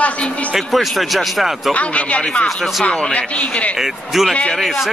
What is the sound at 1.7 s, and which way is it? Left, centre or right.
A man's voice, left.